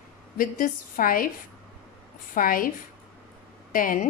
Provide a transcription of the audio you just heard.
With this 5, 5, 10.